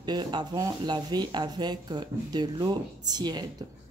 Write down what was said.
Avons lavé avec de l'eau tiède.